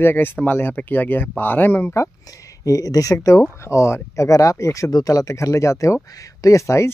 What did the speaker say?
का इस्तेमाल यहाँ पे किया गया है 12 mm का, ये देख सकते हो। और अगर आप 1 से 2 तला तक घर ले जाते हो तो ये साइज़।